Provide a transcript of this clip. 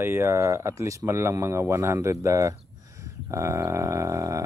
Ay at least man lang mga 100.